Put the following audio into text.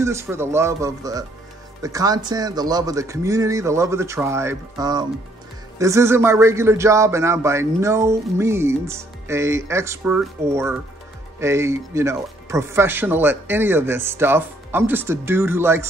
This for the love of the content, the love of the community, the love of the tribe. This isn't my regular job, and I'm by no means a expert or a, professional at any of this stuff. I'm just a dude who likes